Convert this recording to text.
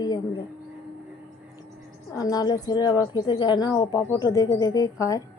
আমরা। আর নাহলে ছেলে আবার খেতে চায় না, ও পাঁপড়টা দেখে দেখেই খায়।